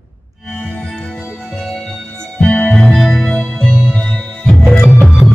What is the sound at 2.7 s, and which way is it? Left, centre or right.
Music, centre.